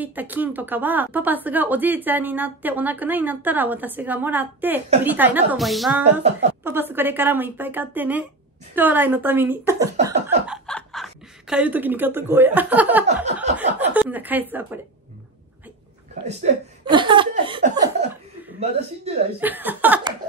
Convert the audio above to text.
いった金とかは、パパスがおじいちゃんになってお亡くなりになったら私がもらって売りたいなと思います。パパスこれからもいっぱい買ってね。将来のために。帰るときに買っとこうや。じゃあ返すわ、これ。はい。返して。返して。まだ死んでないし。